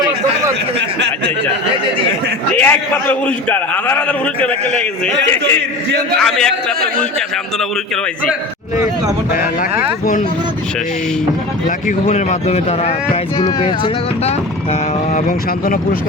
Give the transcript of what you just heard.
আচ্ছা আচ্ছা, এই একমাত্র পুরস্কার, হাজার হাজার পুরস্কার ব্যাকে লেগে গেছে, আমি একমাত্র পুরস্কার, সান্ত্বনা পুরস্কার পাইছি। লাকি কুপন, শেষ। এই লাকি কুপনের মাধ্যমে তারা প্রাইজগুলো পেয়েছে এবং সান্ত্বনা পুরস্কার।